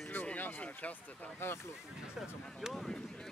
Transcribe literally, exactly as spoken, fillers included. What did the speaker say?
Klungan här. Kastet här. Ja, förlåt. Kastet som han.